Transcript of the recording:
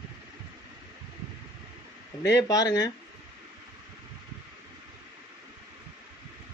அப்படியே பாருங்க.